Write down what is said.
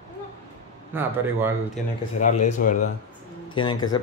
No, pero igual tiene que cerrarle eso, ¿verdad? Sí. Tienen que ser.